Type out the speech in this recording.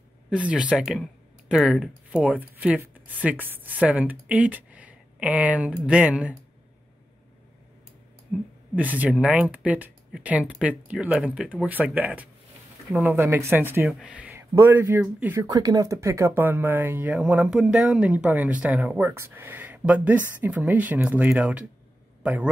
This is your second, third, fourth, fifth, sixth, seventh, eighth, and then this is your ninth bit, your 10th bit, your 11th bit. It works like that. I don't know if that makes sense to you, but if you're quick enough to pick up on my what I'm putting down, then you probably understand how it works. But this information is laid out by row.